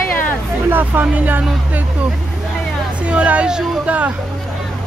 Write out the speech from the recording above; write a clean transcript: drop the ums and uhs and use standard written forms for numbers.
Olha a família no teto. Senhor, ajuda.